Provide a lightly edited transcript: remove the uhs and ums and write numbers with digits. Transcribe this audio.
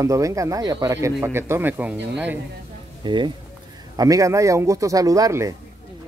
Cuando venga Naya, para que tome con Naya. Sí. Amiga Naya, un gusto saludarle.